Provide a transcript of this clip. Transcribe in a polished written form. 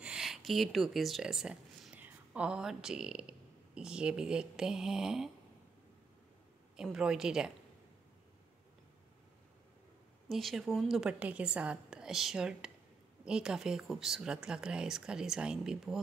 कि ये to piece dress है। और जी ये भी देखते हैं, एम्ब्रॉयडर्ड है। ये शिफॉन दुपट्टे के साथ शर्ट, ये काफ़ी खूबसूरत लग रहा है। इसका डिज़ाइन भी बहुत।